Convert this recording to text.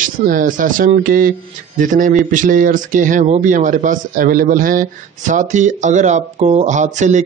Session के जितने भी पिछले ईयर्स के हैं वो भी हमारे पास अवेलेबल हैं। साथ ही अगर आपको हाथ से।